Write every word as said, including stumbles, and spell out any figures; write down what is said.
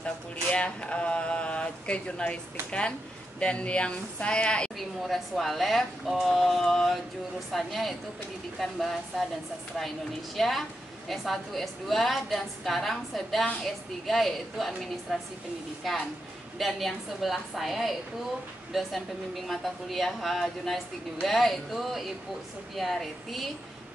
Mata kuliah uh, kejurnalistikan, dan yang saya Sri Mures Walef, oh, jurusannya itu Pendidikan Bahasa dan Sastra Indonesia, S satu, S dua, dan sekarang sedang S tiga yaitu Administrasi Pendidikan. Dan yang sebelah saya itu dosen pembimbing mata kuliah uh, jurnalistik juga, itu Ibu Sufia Reti.